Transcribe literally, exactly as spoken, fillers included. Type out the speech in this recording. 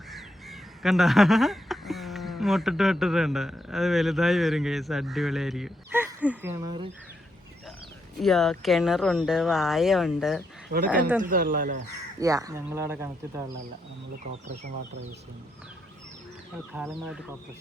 കണ്ട, മുട്ടിട്ട് മുട്ടിട്ടുണ്ട്. അത് വലുതായി വരും ഗൈസ്, അടിപൊളിയായിരിക്കും. കിണറ്. യാ, കിണറുണ്ട്, വായുണ്ട്. ഇവിടെ കിണറ്റിൽ വെള്ളമല്ലേ? യാ. ഞങ്ങളവിടെ കിണറ്റിൽ വെള്ളമല്ല, നമ്മൾ corporation water use ചെയ്യുന്നു. അത് കാലങ്ങളായിട്ട് കോർപ്പറേഷൻ.